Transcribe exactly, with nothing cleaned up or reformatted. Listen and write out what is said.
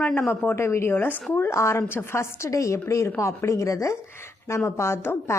நம்ம போட்ட வீடியோவில் ஸ்கூல் ஆரம்பித்த ஃபஸ்ட் டே எப்படி இருக்கும் அப்படிங்கிறத நம்ம பார்த்தோம்.